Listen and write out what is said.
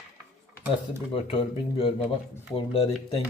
Nasıl bir motor bilmiyorum ama borular ipten.